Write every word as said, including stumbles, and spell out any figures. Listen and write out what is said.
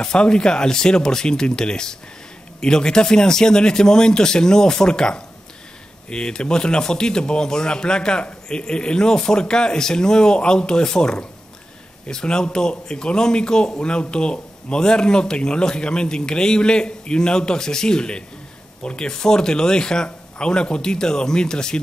Fábrica al cero por ciento de interés. Y lo que está financiando en este momento es el nuevo Ford Ka. Eh, te muestro una fotito, podemos poner una placa. El, el nuevo Ford Ka es el nuevo auto de Ford. Es un auto económico, un auto moderno, tecnológicamente increíble y un auto accesible, porque Ford te lo deja a una cuotita de dos mil trescientos.